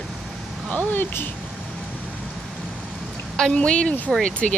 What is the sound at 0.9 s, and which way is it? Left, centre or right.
Speech, left.